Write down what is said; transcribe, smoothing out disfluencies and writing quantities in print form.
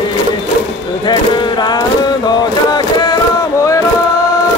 打てグラウンドかけろ燃えろ。